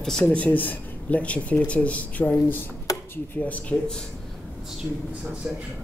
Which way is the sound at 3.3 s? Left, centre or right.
Left.